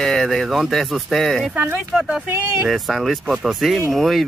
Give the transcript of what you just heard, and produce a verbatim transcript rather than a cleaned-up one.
¿De dónde es usted? De San Luis Potosí. De San Luis Potosí, muy